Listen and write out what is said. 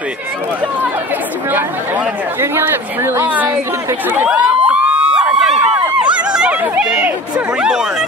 You're gonna get really zoomed in picture. Reborn.